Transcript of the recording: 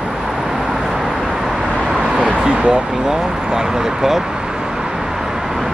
Gonna keep walking along, find another pub.